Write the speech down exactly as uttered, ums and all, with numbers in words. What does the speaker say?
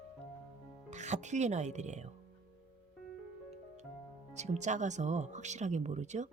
다 틀린 아이들이에요. 지금 작아서 확실하게 모르죠?